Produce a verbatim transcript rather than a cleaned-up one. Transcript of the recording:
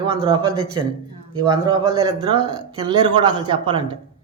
వంద రూపాయలు తెచ్చాను. ఈ వంద రూపాయలు ఇద్దరు తినలేరు కూడా అసలు చెప్పాలంటే.